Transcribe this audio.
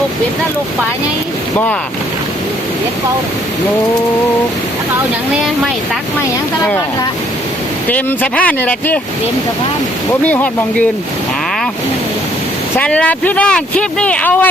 ลูกเป็ดนะลูกปลาไง บ่ เบ็ดเป่า โอ้ แล้วก็เอาหยังแน่ไม่ตักไม่หยังสารพัดละ เต็มสะพานนี่แหละจี เต็มสะพาน บ่มีฮอดหมองยืนอ้าว สำหรับพี่น้องคลิปนี้เอาไว้